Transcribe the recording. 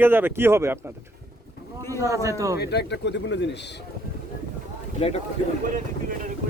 যাবে কি হবে আপনাদের? এটা একটা ক্ষতিপূর্ণ জিনিস, এটা একটা ক্ষতিপূর্ণ।